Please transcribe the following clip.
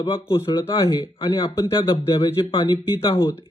कोसळत आहे आणि आपण त्या धबधब्याचे पाणी पित आहोत.